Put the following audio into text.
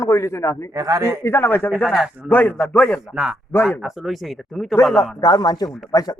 কইলিছইন আপনি? এখানে ইটা না ভাই সাহেব, ইটা না। দোয়াই আল্লাহ, দোয়াই আল্লাহ। না, দোয়াই আল্লাহ। আসলে অইছে কিতা, তুমি তো ভালা মানুষ। গাঁওর মানষে হুনতা, ভাই সাহেব,